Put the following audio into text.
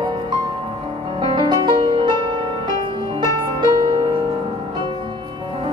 (no speech)